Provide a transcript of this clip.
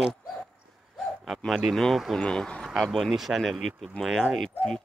M ap mande nou pou nou abòne chanèl YouTube mwen an epi.